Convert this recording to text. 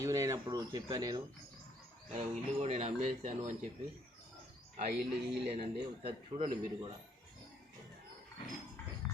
Even అయినప్పుడు చెప్పాను నేను, ఇల్లు కూడా నేను అమ్మేసాను అని చెప్పి. ఆ ఇల్లు ఈ ఇల్లేనండి, ఒకసారి చూడండి మీరు కూడా.